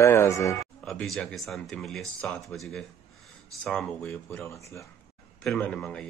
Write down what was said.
यहाँ से। अभी जाके शांति मिली है, 7 बज गए, शाम हो गई है पूरा मतलब। फिर मैंने मंगाई।